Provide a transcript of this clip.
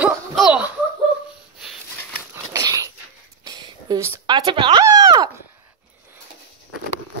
Oh. Okay. Ah!